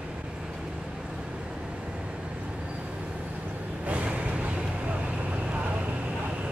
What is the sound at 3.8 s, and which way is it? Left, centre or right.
Vehicle, right.